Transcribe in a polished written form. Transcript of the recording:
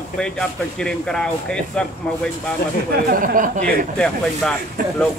ពេកអត់ទៅច្រៀងក្រៅអូខេសឹកមកវិញបាទមកធ្វើជាងផ្ទះវិញបាទលោក។